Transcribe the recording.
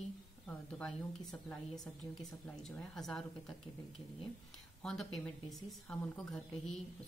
दवाइयों की सप्लाई या सब्जियों की सप्लाई जो है 1000 रुपये तक के बिल के लिए on the payment basis हम उनको घर पे ही।